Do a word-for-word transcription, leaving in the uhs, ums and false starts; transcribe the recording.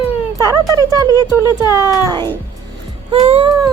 তাড়াতাড়ি চালিয়ে চলে যায়। হ্যাঁ।